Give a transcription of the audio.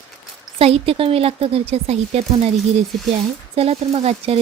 साहित्य कमी लागतं, घरच्या साहित्यात होणारी ही रेसिपी आहे. चला तर मग आजच्या.